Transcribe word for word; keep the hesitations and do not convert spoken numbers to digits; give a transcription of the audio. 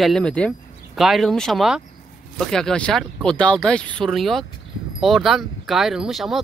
Ellemedim. Gayrılmış ama bakın arkadaşlar, o dalda hiçbir sorun yok. Oradan gayrılmış ama.